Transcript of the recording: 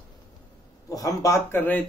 तो हम बात कर रहे